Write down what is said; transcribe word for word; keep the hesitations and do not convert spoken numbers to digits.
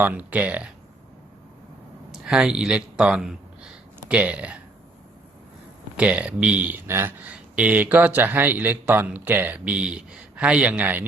อนแก่ ให้อิเล็กตรอนแก่ แก่ B นะ A ก็จะให้อิเล็กตรอนแก่ B ให้ยังไง